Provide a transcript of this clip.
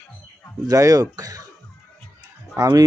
যাই হোক, আমি।